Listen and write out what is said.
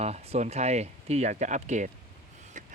ส่วนใครที่อยากจะอัปเกรด